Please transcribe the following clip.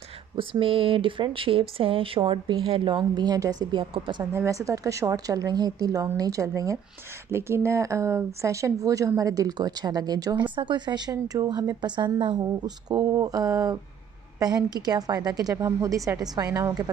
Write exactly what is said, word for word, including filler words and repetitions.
उसमें different shapes हैं, short भी हैं, लॉन्ग भी हैं, जैसे भी आपको पसंद है। वैसे तो आजकल शॉर्ट चल रही हैं, इतनी लॉन्ग नहीं चल रही हैं, लेकिन फ़ैशन वो जो हमारे दिल को अच्छा लगे, जो ऐसा कोई फ़ैशन जो हमें पसंद ना हो उसको आ, पहन के क्या फ़ायदा कि जब हम खुद ही सेटिस्फाई ना हो के।